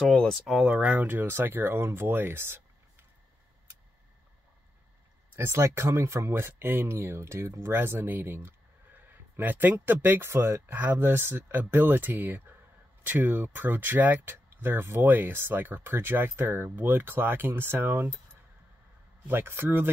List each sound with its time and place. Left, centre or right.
0.0 s speech: centre
0.7 s speech: right
5.3 s speech: right
19.2 s speech: right